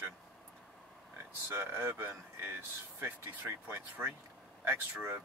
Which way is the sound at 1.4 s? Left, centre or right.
Right.